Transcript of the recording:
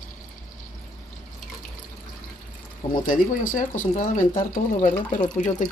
Como te digo, yo estoy acostumbrada a aventar todo, ¿verdad? Pero pues yo te